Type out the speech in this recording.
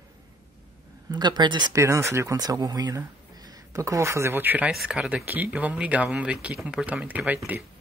Nunca perde a esperança de acontecer algo ruim, né? Então o que eu vou fazer? Eu vou tirar esse cara daqui e vamos ligar, vamos ver que comportamento que vai ter.